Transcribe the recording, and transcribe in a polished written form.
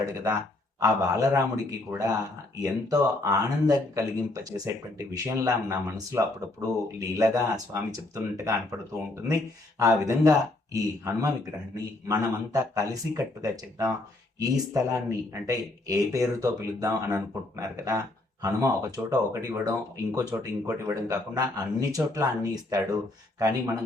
కదా, ఆ బాలరాముడికి కూడా ఎంతో ఆనందం కలిగింపచేసేటువంటి విషయంలా నా మనసులో అప్పుడప్పుడు లీలగా స్వామి చెప్తున్నట్టుగా కనపడుతూ ఉంటుంది. ఆ విధంగా ఈ హనుమ విగ్రహాన్ని మనమంతా కలిసికట్టుగా చేద్దాం. ఈ స్థలాన్ని అంటే ఏ పేరుతో పిలుద్దాం అని అనుకుంటున్నారు కదా, హనుమ ఒక చోట ఒకటి ఇవ్వడం, ఇంకో చోట ఇంకోటి ఇవ్వడం కాకుండా అన్ని చోట్ల అన్ని ఇస్తాడు. కానీ మనం